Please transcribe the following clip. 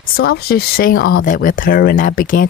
So I was just sharing all that with her, and I began